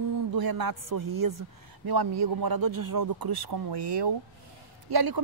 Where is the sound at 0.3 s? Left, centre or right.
Right.